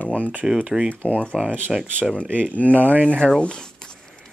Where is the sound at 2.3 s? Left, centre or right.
Right.